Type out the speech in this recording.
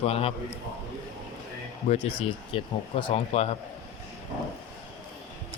ตัวนะครับ เบอร์7476ก็2ตัวครับ